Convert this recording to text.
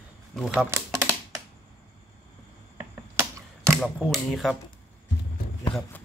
ดูครับ สำหรับคู่นี้ครับ นี่ครับ